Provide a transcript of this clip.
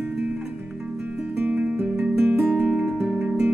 (no speech)